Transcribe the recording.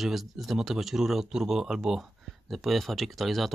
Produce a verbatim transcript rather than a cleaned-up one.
Zdemontować rurę od turbo albo D P F-a czy katalizator.